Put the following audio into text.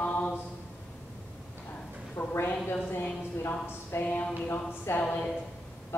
Calls for random things. We don't spam, we don't sell it.